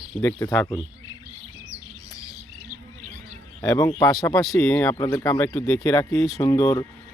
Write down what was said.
দেখতে থাকুন। এবং পাশাপাশি আপনাদেরকে আমরা একটু দেখে রাখি সুন্দর।